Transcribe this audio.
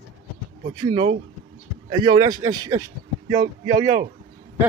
But you know, hey, yo, that's yo.